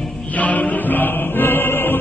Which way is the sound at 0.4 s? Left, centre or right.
Left.